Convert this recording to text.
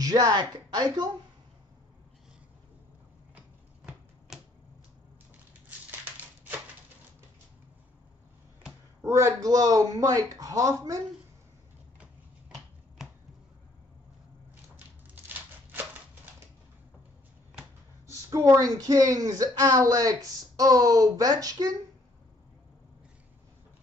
Jack Eichel. Red Glow, Mike Hoffman. Scoring Kings, Alex Ovechkin.